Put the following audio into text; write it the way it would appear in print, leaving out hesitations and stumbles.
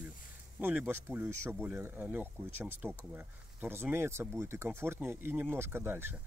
Ну, либо шпулю еще более легкую, чем стоковая, то, разумеется, будет и комфортнее, и немножко дальше.